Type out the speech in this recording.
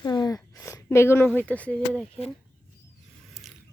বেগুনও হইতেছে যে দেখেন।